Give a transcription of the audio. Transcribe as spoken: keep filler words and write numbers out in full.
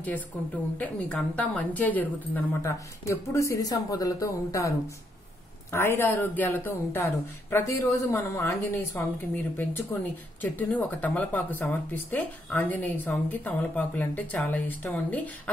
చేసుకుంటూ ఉంటే మీకు అంతా మంచే జరుగుతుందనమాట. ఎప్పుడు సిరి సంపదలతో ఉంటారు, ఆయురారోగ్యాలతో ఉంటారు. ప్రతిరోజు మనం ఆంజనేయ స్వామికి మీరు పెంచుకుని చెట్టుని ఒక తమలపాకు సమర్పిస్తే ఆంజనేయ స్వామికి తమలపాకులు అంటే చాలా ఇష్టం అండి.